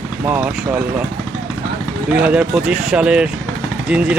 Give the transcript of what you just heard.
মাশাআল্লাহ, 2025 সালের জিঞ্জিরা।